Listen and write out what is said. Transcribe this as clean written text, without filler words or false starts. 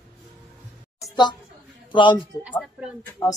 Hasta pronto. Hasta pronto.